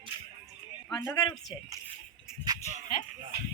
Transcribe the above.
অন্ধকার উঠছে। হ্যাঁ।